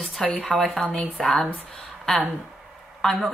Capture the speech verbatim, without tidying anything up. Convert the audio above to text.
Just tell you how I found the exams. Um, I'm not